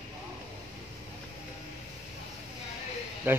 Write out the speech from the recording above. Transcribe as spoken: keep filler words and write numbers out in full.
Đây.